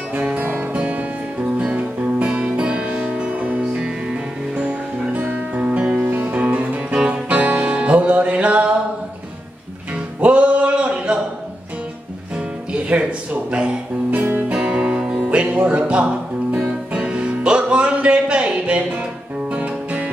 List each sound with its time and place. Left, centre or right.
0.4 s music: right
0.7 s music: right
10.2 s a sound: right
12.7 s a sound: right
14.1 s music: right
14.6 s music: centre
15.2 s music: right